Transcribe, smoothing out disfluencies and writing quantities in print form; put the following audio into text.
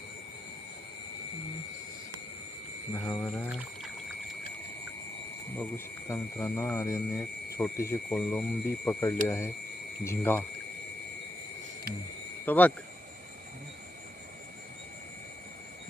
धावरा बघू शकता मित्रांनो, आर्यनने एक छोटीशी कोलंबी पकडली आहे, झिंगा. तो बघ.